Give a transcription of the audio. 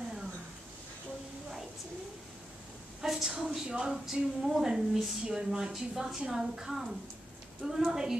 Will you write to me? I've told you I will do more than miss you and write to you. Vati and I will come. We will not let you